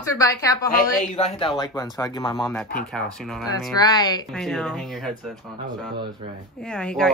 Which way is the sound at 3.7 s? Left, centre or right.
Centre.